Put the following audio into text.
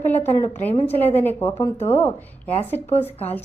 పిల్ల తనను ప్రేమించలేదనే కోపంతో యాసిడ్ పోసి.